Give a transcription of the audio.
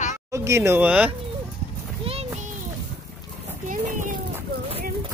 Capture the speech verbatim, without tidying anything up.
Pogi, Noah. Gimme. Gimme.